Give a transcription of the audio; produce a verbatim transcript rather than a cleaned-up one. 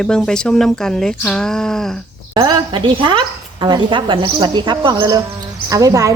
เบิ่งไปชมน้ำกันเลยค่ะ เออสวัสดีครับอ่ะสวัสดีครับก่อนนะสวัสดีครับกล้องเร็วๆอ่ะบ๊ายบาย.